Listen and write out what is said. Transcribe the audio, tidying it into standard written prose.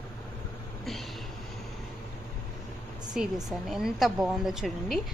Serious అండి, ఎంత బాగుందో చూడండి.